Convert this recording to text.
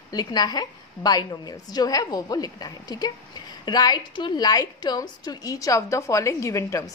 लिखना है बाइनोमियल्स जो है वो लिखना है, ठीक है। Write two like terms to each of the following given terms.